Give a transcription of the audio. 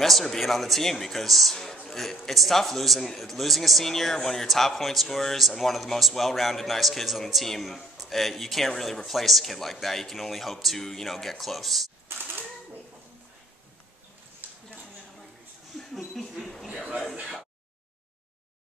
Miss her being on the team because it's tough losing a senior, one of your top point scorers, and one of the most well-rounded, nice kids on the team. You can't really replace a kid like that. You can only hope to get close.